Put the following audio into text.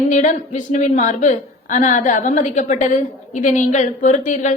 என்னிடம் விஷ்ணுவின் மார்பு, ஆனா அது அவமதிக்கப்பட்டது. இதை நீங்கள் பொறுத்தீர்கள்.